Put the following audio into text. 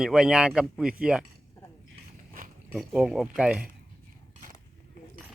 ไว้ยากับปุยเกีย โอ่งอบไก่